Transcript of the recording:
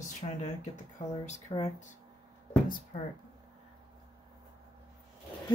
Just trying to get the colors correct. This part.